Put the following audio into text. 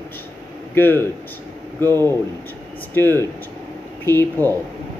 Good, gold, stood, people.